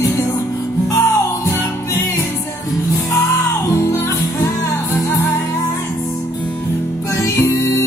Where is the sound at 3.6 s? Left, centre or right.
Left.